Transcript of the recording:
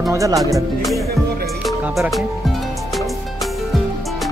Nozzle आगे रख दीजिए। कहाँ पे रखें?